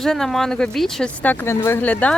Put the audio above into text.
Вже на Манго Біч, ось так він виглядає.